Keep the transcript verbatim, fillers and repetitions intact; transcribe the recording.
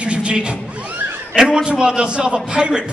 Jake. Every once in a while, they'll sell a pirate.